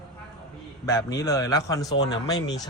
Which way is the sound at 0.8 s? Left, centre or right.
Centre.